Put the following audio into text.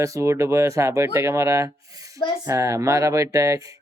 बस, उठ, बस. हा, बैठक मारा. बस. हा, मारा बैठक.